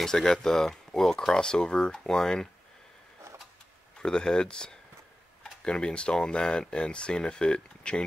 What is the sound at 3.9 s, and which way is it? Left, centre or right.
Speech, centre.